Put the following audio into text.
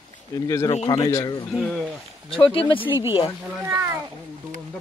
इनके सिर्फ खाना ही जाएगा। छोटी मछली भी है।